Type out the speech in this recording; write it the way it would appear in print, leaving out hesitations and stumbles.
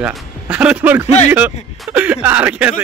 আরে তোমার ঘুরিও আর গেছে।